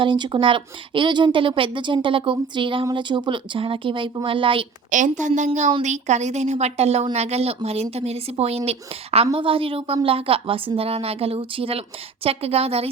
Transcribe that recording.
అలంకరించుకున్నారు. ఇరు జంటలు పెద్ద జంటలకు శ్రీరాముల చూపులు జానకి వైపు మళ్ళాయి. ఎంత అందంగా ఉంది! ఖరీదైన బట్టల్లో నగల్లో మరింత మెరిసిపోయింది. అమ్మవారి రూపంలాగా వసుంధర నగలు చీరలు చక్కగా.